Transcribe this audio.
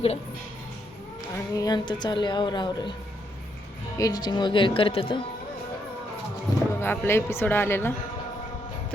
इकडं आणि यांचं चालू आहे आवरावर, एडिटिंग वगैरे करते. तर बघा, आपला एपिसोड आलेला.